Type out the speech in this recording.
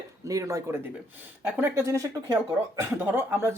নির্ণয় করে দিবে। এখন একটা জিনিস একটু খেয়াল করো, ধরো আমরা।